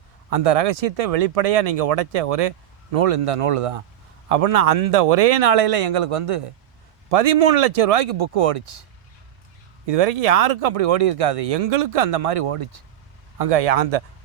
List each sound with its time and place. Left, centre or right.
0.3 s speech: right
9.8 s speech: right
13.4 s speech: right